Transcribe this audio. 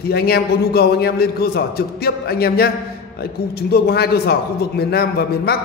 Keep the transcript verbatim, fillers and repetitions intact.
Thì anh em có nhu cầu anh em lên cơ sở trực tiếp anh em nhé. Đấy, chúng tôi có hai cơ sở khu vực miền Nam và miền Bắc.